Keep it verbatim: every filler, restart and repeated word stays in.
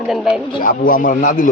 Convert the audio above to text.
দেন বাইরে দেন। আপু আমার না দিল।